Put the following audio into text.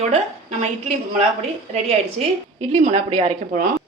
இதோட நம்ம இட்லி மிளகா பொடி ரெடி ஆயிடுச்சு. இட்லி மிளகா பொடி அரைக்க போகிறோம்.